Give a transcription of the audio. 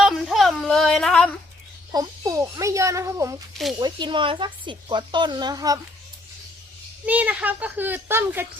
เริ่มเทิมเลยนะครับ ผมปลูกไม่เยอะนะครับ ผมปลูกไว้กินประมาณสัก10กว่าต้นนะครับ นี่นะครับก็คือต้นกระเ